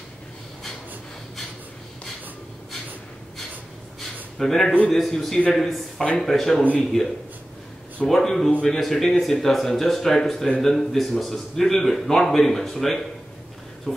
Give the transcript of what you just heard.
But when I do this, you see that you will find pressure only here. So what you do when you are sitting in Siddhasana, just try to strengthen this muscles little bit, not very much. So